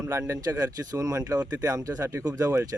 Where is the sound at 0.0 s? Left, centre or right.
Right.